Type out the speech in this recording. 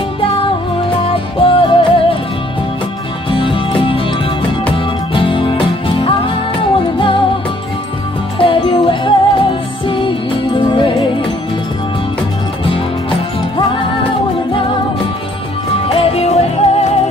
Down like water. I wanna know, have you ever seen the rain? I wanna know, have you ever